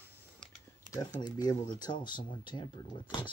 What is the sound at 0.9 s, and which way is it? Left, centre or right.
Speech, centre.